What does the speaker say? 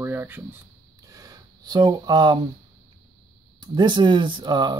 Reactions. So this is